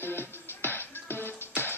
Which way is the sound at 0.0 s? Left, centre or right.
Left.